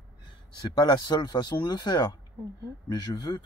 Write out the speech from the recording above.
C'est pas la seule façon de le faire, mais je veux.